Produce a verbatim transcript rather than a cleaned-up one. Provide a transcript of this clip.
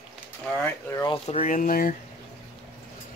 Alright, they're all three in there.